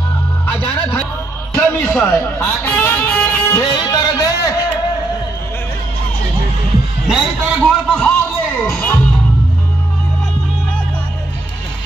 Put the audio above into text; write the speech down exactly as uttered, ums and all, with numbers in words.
आ जानत है मिस है। हाँ, यही तरह देख, यही तरह गोड़ पसार ले।